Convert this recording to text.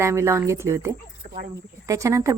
आम्ही लावून घेतले होते. त्याच्यानंतर.